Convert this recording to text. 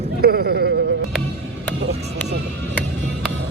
Baksana.